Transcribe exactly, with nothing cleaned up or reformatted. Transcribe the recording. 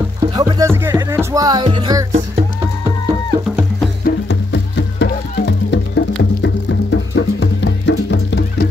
Hope it doesn't get an inch wide. It hurts.